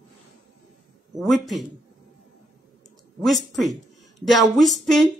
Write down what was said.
Weeping, whispering. They are whispering.